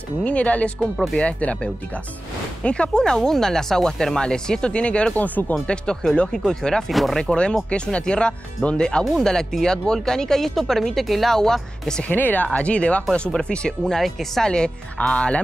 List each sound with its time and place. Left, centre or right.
0.2 s speech: left
5.1 s speech: left
5.5 s speech: centre
6.9 s speech: centre
7.2 s speech: centre
12.1 s speech: left
12.5 s speech: left; by 14.5 s centre
14.5 s speech: left